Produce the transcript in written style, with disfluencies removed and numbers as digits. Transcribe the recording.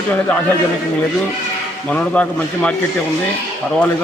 అనేది ఆశాజనకంగా లేదు. మొన్నటిదాకా మంచి మార్కెటే ఉంది, పర్వాలేదు.